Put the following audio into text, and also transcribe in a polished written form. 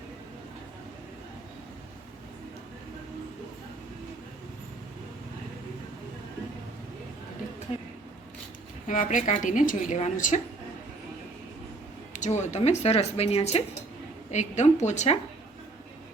હવે આપણે કાઢીને જોઈ લેવાનું છે. જુઓ તમે, સરસ બન્યા છે એકદમ પોચા.